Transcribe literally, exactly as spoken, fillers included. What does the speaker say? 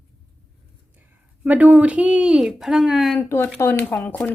มาดูที่พลังงานตัวตนของคน